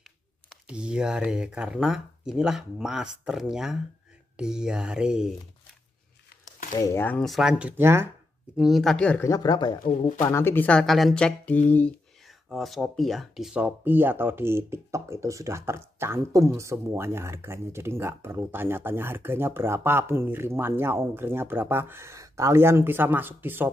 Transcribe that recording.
Diare, karena inilah masternya diare. Oke, yang selanjutnya ini tadi harganya berapa ya? Oh, lupa, nanti bisa kalian cek di Shopee ya, di Shopee atau di TikTok itu sudah tercantum semuanya harganya. Jadi nggak perlu tanya-tanya harganya berapa, pengirimannya, ongkirnya berapa. Kalian bisa masuk di Shopee.